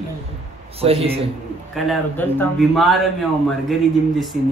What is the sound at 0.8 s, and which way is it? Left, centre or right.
Speech, centre.